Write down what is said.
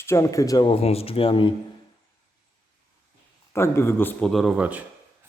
Ściankę działową z drzwiami, tak by wygospodarować.